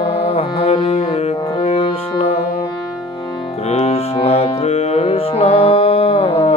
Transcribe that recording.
Hare Krishna, Krishna Krishna.